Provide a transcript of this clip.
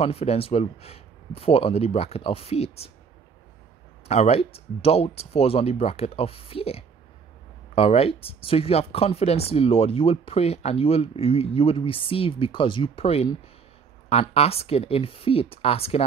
Confidence will fall under the bracket of faith. All right? Doubt falls on the bracket of fear. All right? So if you have confidence in the Lord, you will pray and you will receive, because you praying and asking in faith, asking.